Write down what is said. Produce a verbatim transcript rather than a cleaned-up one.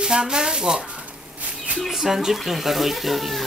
卵さんじゅっぷんから置いております。